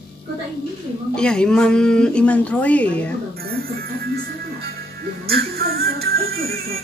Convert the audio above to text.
Kota ini memang Ya, Iman Troye ya. Pembangunan tempat wisata yang mengusung konsep ekowisata.